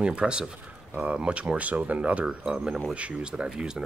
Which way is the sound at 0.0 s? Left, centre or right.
Centre.